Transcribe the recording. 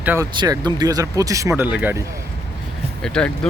এটা হচ্ছে একদম 2025 মডেলের গাড়ি। এটা একদম।